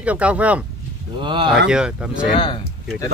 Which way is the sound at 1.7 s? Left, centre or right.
Centre.